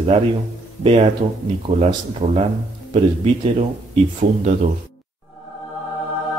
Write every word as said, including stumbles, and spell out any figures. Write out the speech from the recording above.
Beato Nicolás Rolán, presbítero y fundador.